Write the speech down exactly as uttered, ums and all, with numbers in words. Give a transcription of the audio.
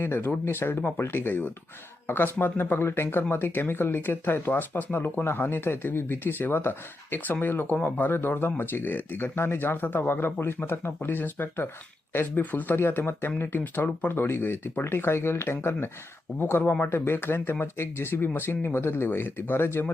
રોડની સાઈડમાં પલટી ગયું હતું. અકસ્માતને પગલે ટેન્કરમાંથી કેમિકલ લીકેજ થાય તો આસપાસના લોકોને હાનિ થાય તેવી ભીતિ સેવાતા એક સમયે લોકોમાં ભારે દોડધામ મચી ગઈ હતી. ઘટનાની જાણ થતાં વાગરા પોલીસ મથકના police inspector SB ફુલતરિયા તેમજ તેમની ટીમ સ્થળ ઉપર દોડી ગઈ હતી. પલટી ખાઈ ગયેલ ટેન્કરને ઊભું કરવા માટે બે ક્રેન તેમજ એક જેસીબી મશીનની મદદ લેવાઈ હતી. ભારે જહેમત.